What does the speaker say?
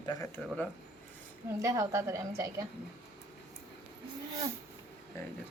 দেখাইতে বলো। দেখাও তাড়াতাড়ি, আমি যাই গা। এই যে।